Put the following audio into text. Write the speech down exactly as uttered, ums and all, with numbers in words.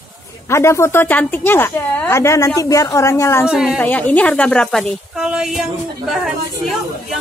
Ada foto cantiknya nggak? Ada. Ada, nanti biar orangnya langsung minta ya. Ini harga berapa nih? Kalau yang bahan silk yang